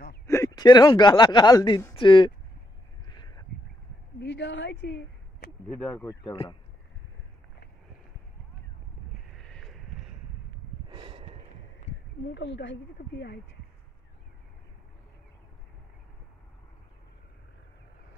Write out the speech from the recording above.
কিরকম গালাগাল দিচ্ছে। ভিডিও হয়েছে। ভিডিও করতে হবে না। মোটা মোটা হয়ে গেছে তো বিয়ে হয়েছে।